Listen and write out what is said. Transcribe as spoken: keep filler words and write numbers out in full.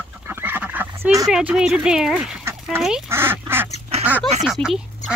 So we've graduated there, right? Bless you, sweetie.